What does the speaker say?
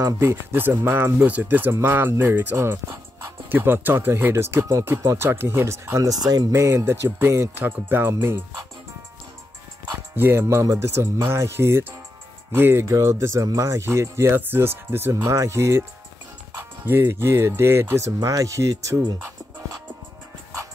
Beat. This is my music, this is my lyrics. Keep on talking, haters. Keep on talking, haters. I'm the same man that you been talking about me. Yeah, mama, this is my hit. Yeah, girl, this is my hit. Yeah, sis, this is my hit. Yeah, dad, this is my hit too.